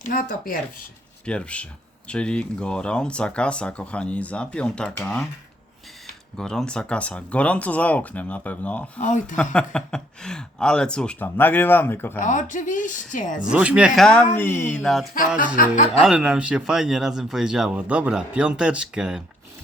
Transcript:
No to pierwszy. Pierwszy, czyli gorąca kasa, kochani, za piątaka. Gorąca kasa. Gorąco za oknem na pewno. Oj tak. Ale cóż tam, nagrywamy, kochani. Oczywiście. Z uśmiechami na twarzy, ale nam się fajnie razem powiedziało. Dobra, piąteczkę.